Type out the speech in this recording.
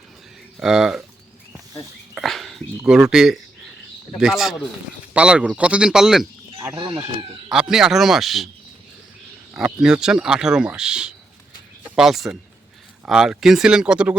গরুটি দেখছি, পালার গরু। কতদিন পাললেন? 18 মাসের মতো। আপনি 18 মাস, আপনি হচ্ছেন 18 মাস পালছেন। আর কিনছিলেন কতটুকু?